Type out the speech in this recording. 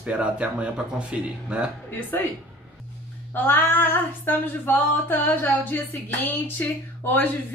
Esperar até amanhã para conferir, né? Isso aí. Olá, estamos de volta, já é o dia seguinte, hoje